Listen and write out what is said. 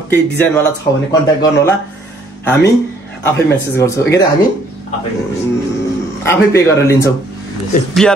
केही डिजाइनवाला छ भने कन्ट्याक्ट गर्नु होला, हामी आफै मेसेज गर्छौँ, के अरे हामी आफै पे गरेर लिन्छौँ। पिआर।